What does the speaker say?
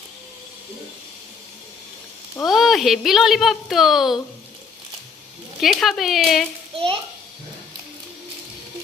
ও heavy lollipop তো, কে খাবে?